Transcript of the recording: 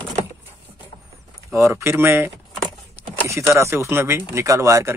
और फिर मैं इसी तरह से उसमें भी निकाल वायर कर।